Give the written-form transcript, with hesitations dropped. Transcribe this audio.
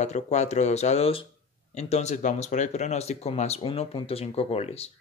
4-4, 2-2. Entonces vamos por el pronóstico más 1.5 goles.